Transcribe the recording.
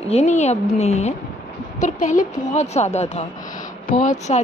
ये नहीं अब नहीं है, पर पहले बहुत ज़्यादा था, बहुत।